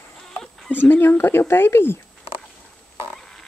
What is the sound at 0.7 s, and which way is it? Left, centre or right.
Speech, left.